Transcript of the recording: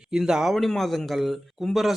இந்த ஆவணி மாதங்கள் கும்பராசி.